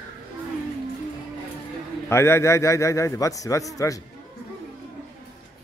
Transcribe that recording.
Ajde, ajde, ajde, ajde, ajde, ajde, baci se, baci se, traži.